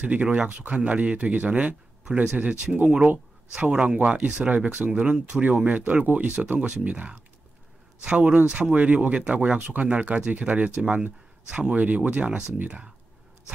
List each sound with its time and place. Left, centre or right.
0.0 s speech: right